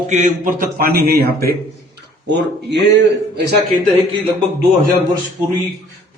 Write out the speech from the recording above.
के ऊपर तक पानी है यहाँ पे। और ये ऐसा कहते हैं कि लगभग 2000 वर्ष पूर्वी।